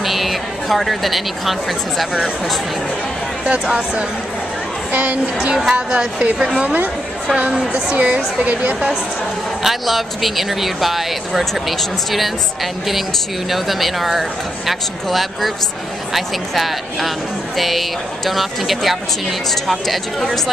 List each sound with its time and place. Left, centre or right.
0.0 s a woman's voice: centre
4.9 s a woman's voice: right
5.7 s a woman's voice: centre
9.6 s speech: centre
13.5 s speech: centre